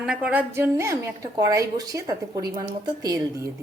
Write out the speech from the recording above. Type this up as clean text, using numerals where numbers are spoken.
রান্না করার জন্যে আমি একটা কড়াই বসিয়ে তাতে পরিমাণ মতো তেল দিয়ে দিই।